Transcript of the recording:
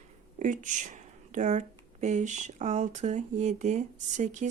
3, 4, 5, 6, 7, 8.